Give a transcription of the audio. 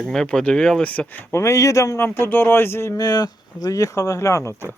Ми подивилися, бо ми їдемо нам по дорозі і ми заїхали глянути.